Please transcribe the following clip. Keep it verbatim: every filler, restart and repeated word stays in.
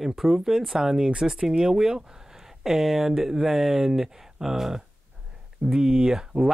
Improvements on the existing eel wheel, and then uh, the